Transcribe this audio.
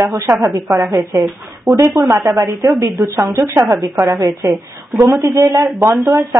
স্বাভাবিক করা হয়েছে। উদয়পুর মাতাবাড়িতেও বিদ্যুৎ সংযোগ স্বাভাবিক করা হয়েছে। গোমতী জেলার বন্দোয়ার।